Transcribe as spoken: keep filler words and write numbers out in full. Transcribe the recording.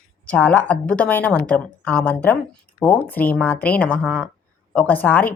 చాలా అద్భుతమైన మంత్రం. ఆ మంత్రం ఓం శ్రీమాత్రే నమః. ఒకసారి.